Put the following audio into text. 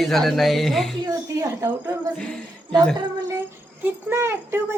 झालं नाही. झोपली होती, आता उठून बसली. डॉक्टर म्हणले, कितना ॲक्टिव्ह.